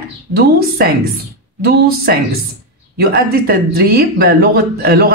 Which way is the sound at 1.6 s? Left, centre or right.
Right.